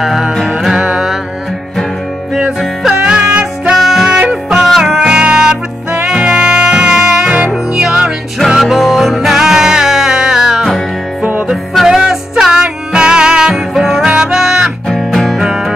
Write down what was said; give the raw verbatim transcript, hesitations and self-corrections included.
There's a first time for everything. You're in trouble now. For the first time and forever.